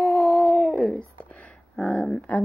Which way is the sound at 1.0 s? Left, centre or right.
Left.